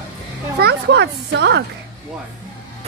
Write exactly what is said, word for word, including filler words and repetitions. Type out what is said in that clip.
Front squats suck. Why?